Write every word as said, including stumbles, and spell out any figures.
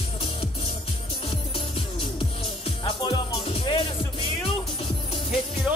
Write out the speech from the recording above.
Apoiou a mão no joelho, subiu. Respirou.